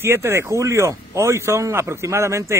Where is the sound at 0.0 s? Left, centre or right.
Right.